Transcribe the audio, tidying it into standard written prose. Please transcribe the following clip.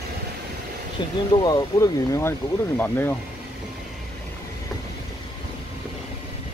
신진도가 우럭이 유명하니까 우럭이 많네요.